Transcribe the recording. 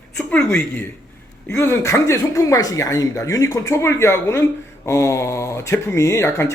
숯불구이기. 이것은 강제 송풍 방식이 아닙니다. 유니콘 초벌기하고는 제품이 약간